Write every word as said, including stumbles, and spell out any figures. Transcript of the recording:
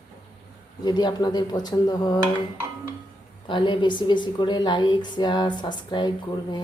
যদি আপনাদের পছন্দ হয় তাহলে বেশি বেশি করে like, share, subscribe করবেন।